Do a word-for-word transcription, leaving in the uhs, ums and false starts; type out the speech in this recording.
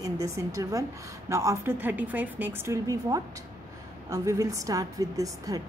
In this interval. Now after thirty-five, next will be what? Uh, we will start with this thirty.